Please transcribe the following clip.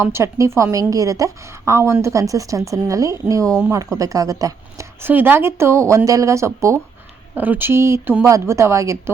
Chutney form ಹೆಂಗಿರುತ್ತೆ ಆ ಒಂದು ಕನ್ಸಿಸ್ಟೆನ್ಸಿನಲ್ಲಿ ನೀವು ಮಾಡ್ಕೋಬೇಕಾಗುತ್ತೆ. ಸೊ ಇದಾಗಿತ್ತು ಒಂದೆಲ್ಗ ಸೊಪ್ಪು. ರುಚಿ ತುಂಬ ಅದ್ಭುತವಾಗಿತ್ತು.